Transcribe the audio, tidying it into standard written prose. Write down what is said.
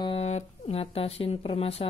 Ngatasin permasalahan.